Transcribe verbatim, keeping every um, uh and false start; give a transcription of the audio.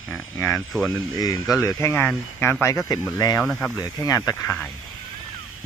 งานส่วนอื่นๆ ก็เหลือแค่งานงานไฟก็เสร็จหมดแล้วนะครับ เหลือแค่งานตะข่าย